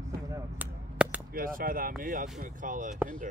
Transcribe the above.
Someone else. You guys try that on me? I was going to call a hinder.